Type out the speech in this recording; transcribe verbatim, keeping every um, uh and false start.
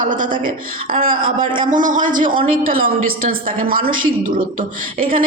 আলাদা থাকে। আর আবার এমনও হয় যে অনেকটা লং ডিস্টেন্স থাকে, মানসিক দূরত্ব এখানে।